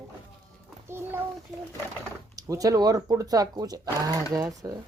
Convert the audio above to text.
तिला उचलून. उचल वर, पुढचा उचल. असं.